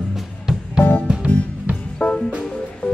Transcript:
(no speech)